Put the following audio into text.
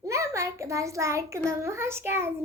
Merhaba arkadaşlar, kanalıma hoş geldiniz.